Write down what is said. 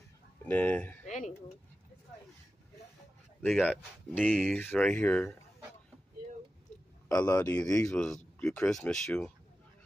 And then Anywho. They got these right here. I love these. These was the Christmas shoe.